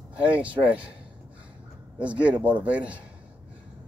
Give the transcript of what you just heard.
Hang stretch. Let's get it, motivators.